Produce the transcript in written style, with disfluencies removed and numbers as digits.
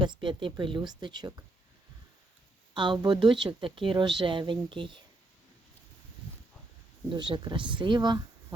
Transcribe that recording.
З п'яти пелюсточок. А ободочок такий рожевенький. Дуже красива.